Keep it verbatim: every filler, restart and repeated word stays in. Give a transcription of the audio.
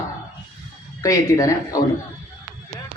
ಕೈ ಎತ್ತಿದ್ದಾನೆ ಅವನು.